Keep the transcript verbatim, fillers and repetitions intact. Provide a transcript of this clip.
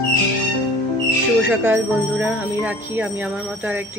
শুভ সকাল বন্ধুরা, আমি রাখি, আমি আমার মতো আর একটি।